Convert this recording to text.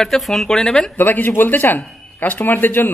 Phone করে নেবেন। দাদা কিছু বলতে চান কাস্টমারদের জন্য?